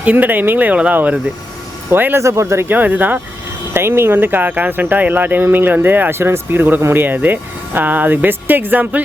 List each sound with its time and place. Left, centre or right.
0.0 s speech: right
1.9 s speech: right
2.1 s speech: right
2.6 s speech: right
3.8 s speech: right